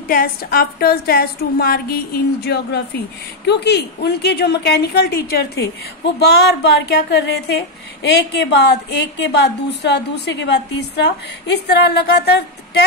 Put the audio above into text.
Test after test to Margie in geography, क्योंकि उनके जो मैकेनिकल टीचर थे वो बार बार क्या कर रहे थे, एक के बाद एक के बाद दूसरा, दूसरे के बाद तीसरा, इस तरह लगातार।